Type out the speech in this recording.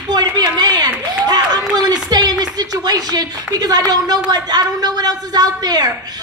boy to be a man. I'm willing to stay in this situation because I don't know what else is out there.